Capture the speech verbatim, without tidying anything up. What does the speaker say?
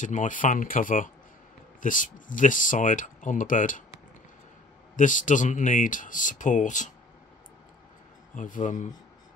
My fan cover this this side on the bed. This doesn't need support. I've um,